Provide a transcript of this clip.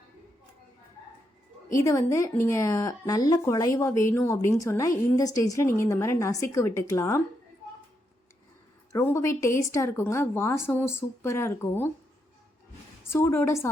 இதை வந்து நீங்கள் நல்ல குழைவாக வேணும் அப்படின்னு சொன்னால் இந்த ஸ்டேஜில் நீங்கள் இந்த மாதிரி நசுக்க விட்டுக்கலாம். ரொம்பவே டேஸ்ட்டாக இருக்குங்க, வாசமும் சூப்பராக இருக்கும். சூடோட.